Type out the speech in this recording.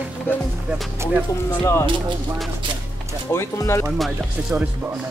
O, itom na la, ano? O, itom na la. Kuan mo, accessories ba?